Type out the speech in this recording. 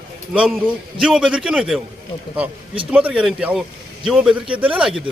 ನೊಂದು ಜೀವ ಬೆದರಿಕೆನೂ ಇದೆ ಅವನು. ಇಷ್ಟು ಮಾತ್ರ ಗ್ಯಾರಂಟಿ. ಅವನು ಜೀವ ಬೆದರಿಕೆ ಇದ್ದಲ್ಲೇ ಆಗಿದ್ದು.